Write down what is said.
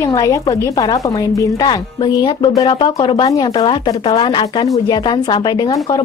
Yang layak bagi para pemain bintang, mengingat beberapa korban yang telah tertelan akan hujatan sampai dengan korban.